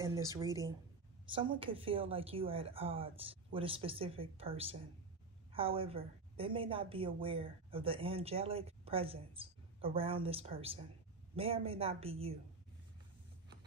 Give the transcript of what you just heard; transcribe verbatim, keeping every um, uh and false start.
In this reading, someone could feel like you are at odds with a specific person. However, they may not be aware of the angelic presence around this person. May or may not be you.